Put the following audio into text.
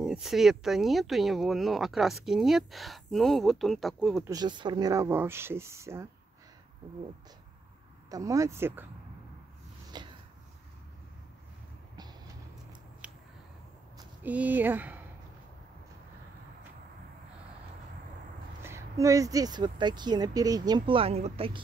Цвета нет у него, но окраски нет, но вот он такой вот уже сформировавшийся. Вот томатик. И ну и здесь вот такие на переднем плане вот такие.